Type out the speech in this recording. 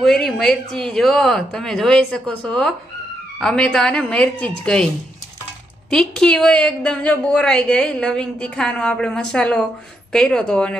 બોરી મરચી જો તમે જોઈ શકો છો, અમે તો આને મરચી જ કહી. તીખી હોય એકદમ, જો બોરાઈ ગઈ. લવિંગ તીખાનો આપણે મસાલો કર્યો તો અને.